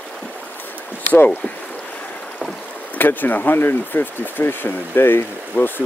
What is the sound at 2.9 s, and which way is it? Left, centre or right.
Speech, left.